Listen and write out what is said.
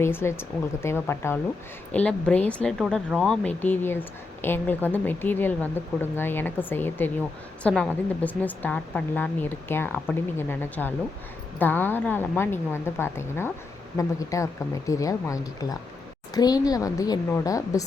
Bracelets உங்களுக்கு தேவைப்பட்டாலும், இல்லை பிரேஸ்லெட்டோட ரா மெட்டீரியல்ஸ் எங்களுக்கு வந்து மெட்டீரியல் வந்து கொடுங்க, எனக்கு செய்ய தெரியும், ஸோ நான் வந்து இந்த பிஸ்னஸ் ஸ்டார்ட் பண்ணலான்னு இருக்கேன் அப்படின்னு நீங்கள் நினச்சாலும் தாராளமாக நீங்கள் வந்து பார்த்தீங்கன்னா நம்மக்கிட்ட இருக்க மெட்டீரியல் வாங்கிக்கலாம். ஸ்க்ரீனில் வந்து என்னோடய.